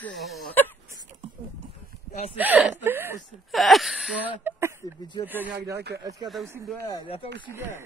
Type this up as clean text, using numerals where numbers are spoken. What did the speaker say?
Já si to Ty piče, to je nějak daleko. Ečka, já to musím dojet, já to musím dojet.